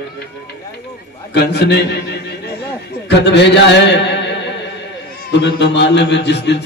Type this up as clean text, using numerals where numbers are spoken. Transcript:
कंस ने खत भेजा है, तुम्हें तो मालूम है जिस दिन।